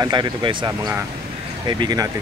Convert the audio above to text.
Tayo rito guys sa mga kaibigan natin.